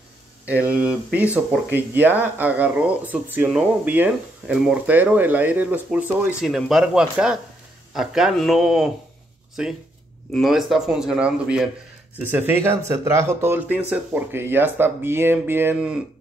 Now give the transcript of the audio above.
El piso, porque ya agarró, succionó bien el mortero, el aire lo expulsó y sin embargo acá no, ¿sí? No está funcionando bien. Si se fijan, se trajo todo el thinset porque ya está bien, bien.